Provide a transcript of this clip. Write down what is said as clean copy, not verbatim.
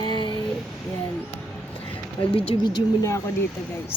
Yan. Mag-video-video muna ako dito, guys.